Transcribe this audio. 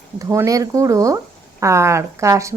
ধনের গুঁড়ো আর কাশ্মীর।